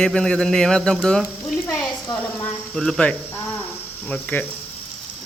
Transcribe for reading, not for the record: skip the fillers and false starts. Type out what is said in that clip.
అయిపోయింది కదండి, ఏమేద్దాం ఇప్పుడు? ఉల్లిపాయ వేసుకోవాలమ్మా. ఉల్లిపాయ. ఓకే.